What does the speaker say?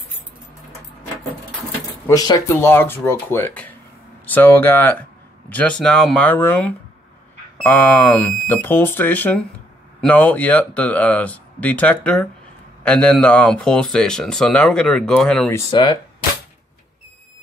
Let's check the logs real quick. So I got just now my room, the pull station. No, yep, the detector, and then the pull station. So now we're gonna go ahead and reset.